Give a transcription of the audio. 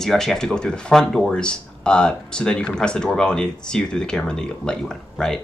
You actually have to go through the front doors, so then you can press the doorbell and they see you through the camera and they let you in, right?